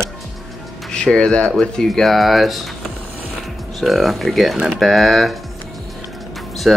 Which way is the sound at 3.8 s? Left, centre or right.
Centre.